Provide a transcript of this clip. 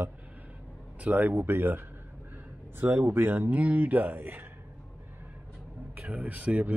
Today will be a new day. Okay, see everything.